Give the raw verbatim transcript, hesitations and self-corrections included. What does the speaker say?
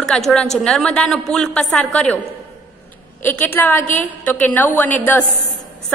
જોડવાનું છે. નર્મદાનો પુલ પસાર કર્યો એ કેટલા વાગે? તો કે નવ અને દસ.